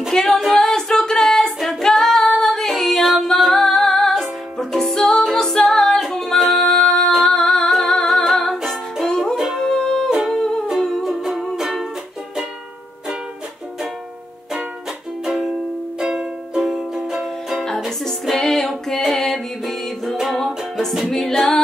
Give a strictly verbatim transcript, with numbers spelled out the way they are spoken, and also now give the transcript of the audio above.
Que lo nuestro crezca cada día más, porque somos algo más. Uh. A veces creo que he vivido más de mil años.